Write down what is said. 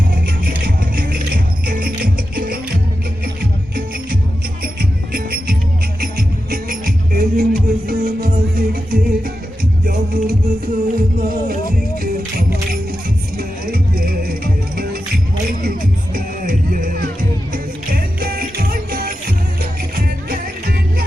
Elin kızı naziktir, yavur kızı naziktir. Amanın küsmeye gelmez, haydi küsmeye gelmez. Eller oynasın, eller.